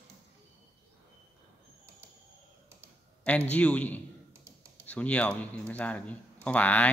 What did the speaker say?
And you nhỉ? Số nhiều thì mới ra được chứ. Không phải.